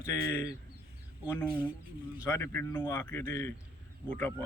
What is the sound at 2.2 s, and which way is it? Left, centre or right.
Speech, centre.